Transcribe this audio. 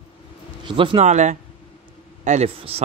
ضفنا له؟ ألف.